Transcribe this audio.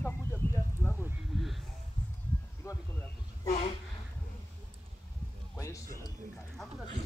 Kuja pia mlango ufunguliwe. Inua mikono yako. Kwa Yesu yanawezekana. Hakuna.